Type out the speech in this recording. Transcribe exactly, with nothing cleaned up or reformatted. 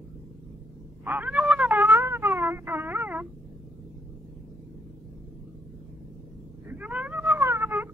(no speech)